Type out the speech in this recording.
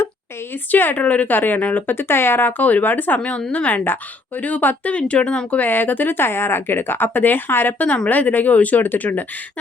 Tasty ആയിട്ടുള്ളൊരു കറിയാണ്. എളുപ്പത്തിൽ തയ്യാറാക്കാൻ ഒരുപാട് സമയമൊന്നും വേണ്ട. ഒരു 10 മിനിറ്റ് കൊണ്ട് നമുക്ക് വേഗത്തിൽ തയ്യാറാക്കിയെടുക്കാം. അപ്പോൾ ദേ അരപ്പ് നമ്മൾ ഇതിലേക്ക് ഒഴിച്ചു കൊടുത്തിട്ടുണ്ട്.